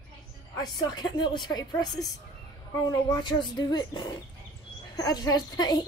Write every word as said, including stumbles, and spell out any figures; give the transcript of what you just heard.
I suck at military presses. I don't know why I chose to do it. I just had to think.